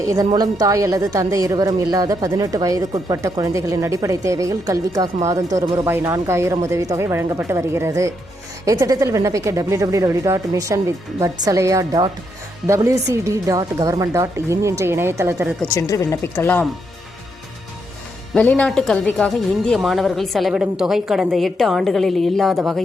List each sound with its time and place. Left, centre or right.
0.0 s speech: centre
15.7 s speech: centre
18.3 s a woman's voice: centre